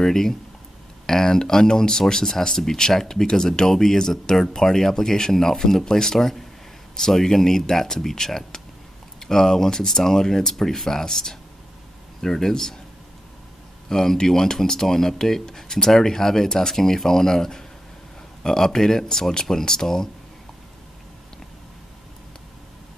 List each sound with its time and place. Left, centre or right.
0.0 s speech: centre
6.1 s speech: centre
13.8 s speech: centre